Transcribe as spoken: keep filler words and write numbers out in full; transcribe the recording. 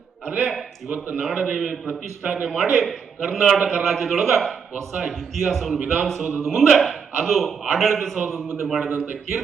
ಆದ್ರೆ ಇವತ್ತು ನಾಡದೇವಿ ಪ್ರತಿಷ್ಠಾಪನೆ ಮಾಡಿ ಕರ್ನಾಟಕ ರಾಜ್ಯದೊಳಗ ಹೊಸ ಇತಿಹಾಸವನ್ನು ವಿಧಾನಸೌಧದ ಮುಂದೆ, ಅದು ಆಡಳಿತ ಸೌಧದ ಮುಂದೆ ಮಾಡಿದಂತ ಕೀರ್ತಿ.